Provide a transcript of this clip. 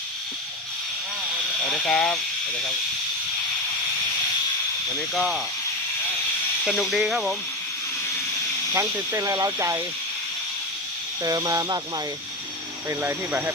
สวัสดีครับสวัสดีครับ วันนี้ก็ สนุกดีครับผม ทั้งตื่นเต้นและเร้าใจ เจอมามากมาย เป็นอะไรที่แบบให้